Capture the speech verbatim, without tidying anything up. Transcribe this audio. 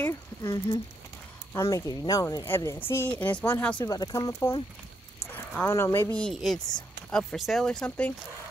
Mm-hmm. I'll make it known and evident. See, and it's one house we about to come up on. I don't know, maybe it's up for sale or something.